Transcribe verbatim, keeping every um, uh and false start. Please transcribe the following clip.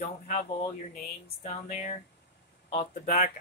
Don't have all your names down there off the back.